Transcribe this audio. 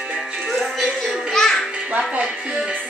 Who's singing that? Black Eyed Peas.